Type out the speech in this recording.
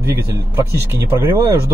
Двигатель практически не прогреваю, жду.